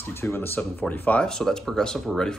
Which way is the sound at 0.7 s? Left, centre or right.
Left.